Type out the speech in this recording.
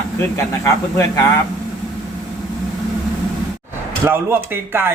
ขึ้นกันนะครับเพื่อนๆครับ เราลวกตีนไก่